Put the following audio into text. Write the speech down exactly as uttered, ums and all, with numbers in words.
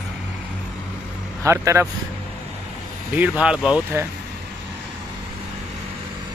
हर तरफ भीड़ भाड़ बहुत है।